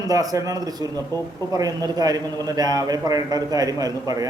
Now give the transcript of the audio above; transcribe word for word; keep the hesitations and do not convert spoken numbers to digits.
ദാസേട്ടനാണ് തൃശ്ശൂരിൽ നിന്ന്. അപ്പോൾ ഇപ്പോൾ പറയുന്ന ഒരു കാര്യം എന്ന് പറഞ്ഞാൽ രാവിലെ പറയേണ്ട ഒരു കാര്യമായിരുന്നു പറയാൻ.